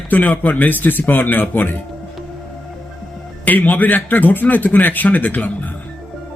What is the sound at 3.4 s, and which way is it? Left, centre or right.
A man's voice, left.